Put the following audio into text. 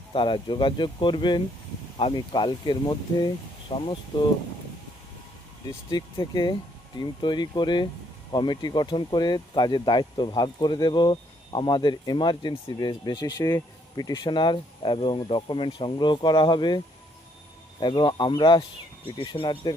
তারা যোগাযোগ করবেন। আমি কালকের মধ্যে সমস্ত ডিস্ট্রিক্ট থেকে টিম তৈরি করে, কমিটি গঠন করে কাজের দায়িত্ব ভাগ করে দেব। আমাদের এমার্জেন্সি বেসিসে পিটিশনার এবং ডকুমেন্ট সংগ্রহ করা হবে এবং আমরা পিটিশনারদের।